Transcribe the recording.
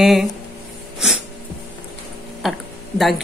Danki.